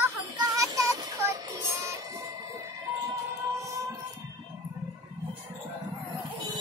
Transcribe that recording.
हमको हाथ खोती है।